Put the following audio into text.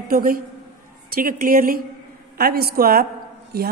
हो गई, ठीक है, क्लियरली। अब इसको आप यहाँ।